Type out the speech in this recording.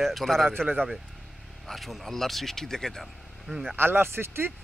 তারা চলে যাবে। আসুন আল্লাহর সৃষ্টি দেখে যান। আল্লাহর সৃষ্টি।